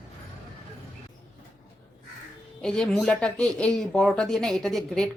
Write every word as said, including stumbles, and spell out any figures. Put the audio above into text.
এই যে মূলাটাকে এই বড়টা দিয়ে না, এটা দিয়ে গ্রেট।